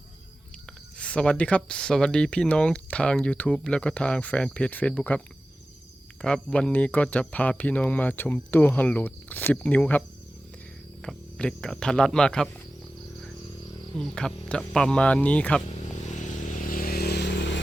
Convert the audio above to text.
สวัสดีครับ สวัสดีพี่น้องทาง YouTube แล้วก็ทางแฟนเพจ Facebook ครับ ครับวันนี้ก็จะพาพี่น้องมาชมตู้ฮอลโหลด 10 นิ้วครับ ครับเล็กกระทัดรัดมากครับ นี่ครับจะประมาณนี้ครับ